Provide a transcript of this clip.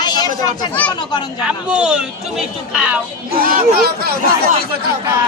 সংসার জীবনও করন যায় না। আম্মু, তুমি একটু খাও। খাও, খাও, খাও, খাও।